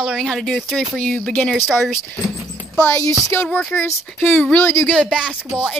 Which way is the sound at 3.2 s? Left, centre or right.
Left.